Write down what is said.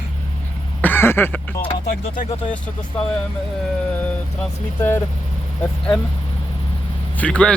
No, a tak do tego to jeszcze dostałem transmitter FM. Frequency.